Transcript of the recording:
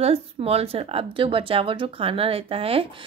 Small. अब जो बचा हुआ जो खाना रहता है।